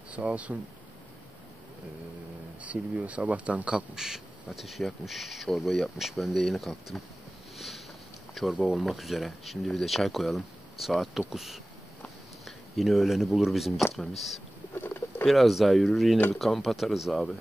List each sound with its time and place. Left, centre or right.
0.1 s speech: right
2.6 s speech: right; by 7.0 s centre
7.5 s a sound: centre
8.4 s speech: centre
14.8 s boat: left
15.2 s speech: centre